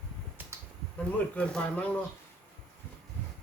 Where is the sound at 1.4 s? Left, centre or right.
Centre.